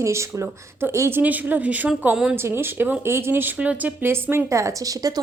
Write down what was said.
জিনিসগুলো। তো এই জিনিসগুলো ভীষণ কমন জিনিস এবং এই জিনিসগুলোর যে প্লেসমেন্টটা আছে সেটা।